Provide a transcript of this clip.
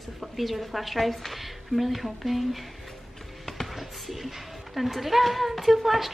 These are the flash drives. I'm really hoping, let's see. Dun, dun, dun, dun, two flash